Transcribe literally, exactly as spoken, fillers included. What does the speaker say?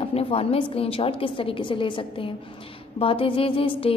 अपने फ़ोन में स्क्रीनशॉट किस तरीके से ले सकते हैं। बहुत easy easy step.